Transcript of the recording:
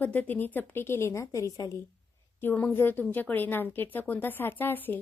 पद्धतीने चपटे केले ना तरी चालेल, किंवा मग जर तुमच्याकडे नानकेटचा कोणता साचा असेल.